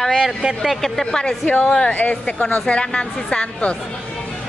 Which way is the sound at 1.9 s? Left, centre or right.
Left.